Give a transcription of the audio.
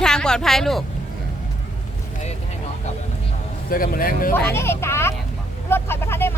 ทางปลอดภัยลูก เจอกันมาแรงเด้อ บ่ทันได้เหตุการณ์รถข่อยบ่ทันได้มา